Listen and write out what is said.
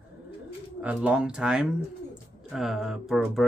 a long time for a bird.